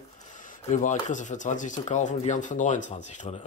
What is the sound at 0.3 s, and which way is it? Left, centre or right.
A man's voice, left.